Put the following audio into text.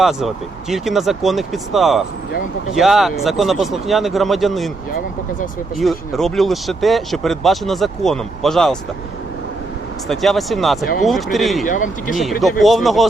Показувати тільки на законних підставах. Я вам показав Я своє законопослухняний громадянин посвідчення. Я вам показав своє посвідчення. і роблю лише те, що передбачено законом. Пожалуйста. Стаття 18, Я вам вже пункт 3. Я вам тільки що Ні, до пред'явив своє повного.